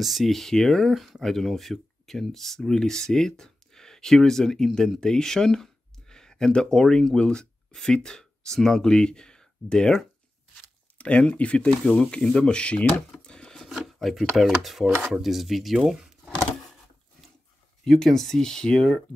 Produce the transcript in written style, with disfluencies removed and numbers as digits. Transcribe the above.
See here, I don't know if you can really see it. Here is an indentation and the O-ring will fit snugly there. And if you take a look in the machine, I prepare it for this video, you can see here.